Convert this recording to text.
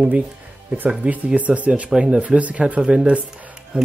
Wie gesagt, wichtig ist, dass du entsprechende Flüssigkeit verwendest.